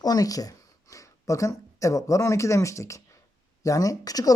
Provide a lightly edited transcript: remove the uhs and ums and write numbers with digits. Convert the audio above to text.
12. Bakın EBOB'lar 12 demiştik. Yani küçük.